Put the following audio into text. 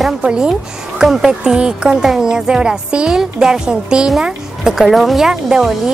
Trampolín. Competí contra niñas de Brasil, de Argentina, de Colombia, de Bolivia.